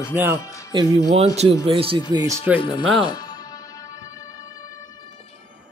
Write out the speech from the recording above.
Now, if you want to basically straighten them out,